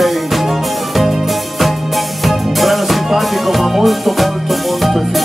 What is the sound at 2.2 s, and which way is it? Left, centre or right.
Music, centre.